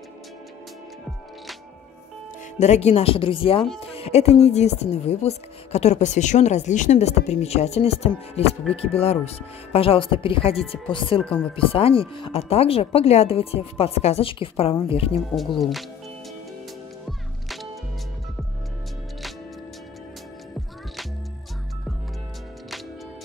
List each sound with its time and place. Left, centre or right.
2.6 s a woman's voice: left
11.2 s speech: centre
11.5 s a woman's voice: left